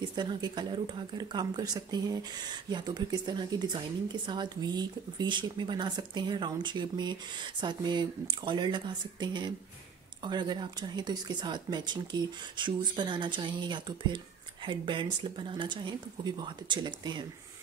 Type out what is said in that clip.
किस तरह के कलर उठाकर काम कर सकते हैं, या तो फिर किस तरह की डिज़ाइनिंग के साथ we shape में बना सकते हैं, राउंड शेप में, साथ में कॉलर लगा सकते हैं। और अगर आप चाहें तो इसके साथ मैचिंग की शूज़ बनाना चाहें या तो फिर हेड बैंड्स बनाना चाहें तो वो भी बहुत अच्छे लगते हैं।